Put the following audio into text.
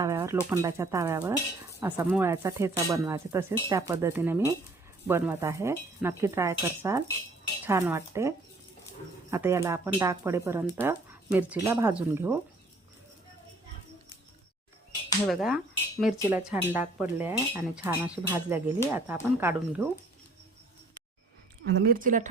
तव्यावर, लोखंडाच्या तव्यावर असा मुळ्याचा ठेचा बनवायचा. तसेच त्या पद्धतीने मी बनवत आहे. नक्की ट्राय करसाल, छान वाटते. आता याला आपण डाग पडेपर्यंत मिरचीला भाजून घेऊ. हे बघा, मिरचीला छान डाग पडले आहे आणि छान अशी भाजल्या गेली. आता आपण काढून घेऊ. आता मिरचीला.